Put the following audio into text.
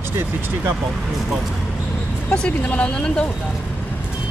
60 60 का पाव, एक पाव। कसरी किन्छ? मलाई आउँदैन नि त हौ।